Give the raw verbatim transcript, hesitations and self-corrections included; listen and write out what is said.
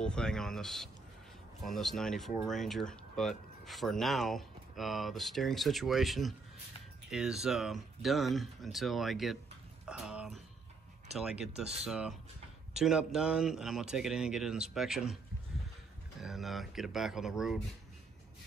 Thing on this on this ninety-four Ranger. But for now, uh, the steering situation is uh, done until I get um, until I get this uh, tune-up done, and I'm gonna take it in and get an inspection and uh, get it back on the road.